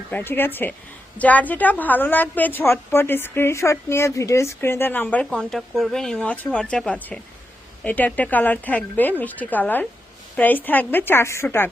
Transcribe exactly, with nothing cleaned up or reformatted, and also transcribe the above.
ঠিক আছে? যার যেটা ভালো লাগবে ঝটপট স্ক্রিনশট নিয়ে ভিডিও স্ক্রিনে নাম্বারে কন্ট্যাক্ট করবেন। ইমো আছে, হোয়াটসঅ্যাপ আছে। এটা একটা কালার থাকবে, মিষ্টি কালার। প্রাইস থাকবে চারশো টাকা।